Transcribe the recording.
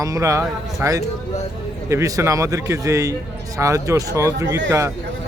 আমরা সাইদ এভিয়েশন আমাদেরকে যেই সাহায্য সহযোগিতা।